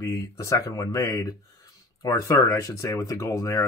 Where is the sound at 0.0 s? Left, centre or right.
Left.